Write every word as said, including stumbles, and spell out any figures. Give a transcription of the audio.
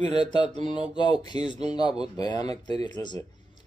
भी रहता तुम लोग का, वो खींच दूंगा बहुत भयानक तरीके से।